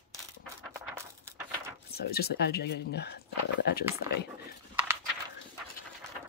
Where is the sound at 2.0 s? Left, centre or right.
Left.